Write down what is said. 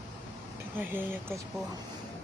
Пелагея якась була.